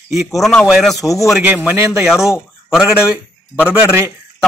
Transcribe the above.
ಈ corona virus ಹೋಗುವವರೆಗೆ ಮನೆಯಿಂದ ಯಾರೂ ಹೊರಗಡೆ ಬರಬೇಡ್ರಿ.